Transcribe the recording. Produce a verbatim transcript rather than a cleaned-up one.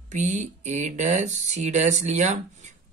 P A dash C dash लिया।